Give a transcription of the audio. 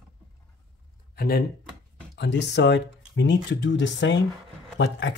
And then on this side, we need to do the same, but